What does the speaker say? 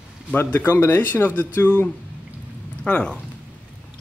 But the combination of the two, I don't know.